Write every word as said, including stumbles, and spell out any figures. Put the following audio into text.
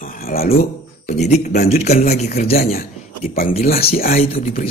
Nah, lalu penyidik melanjutkan lagi kerjanya. Dipanggillah si A itu, diperiksa.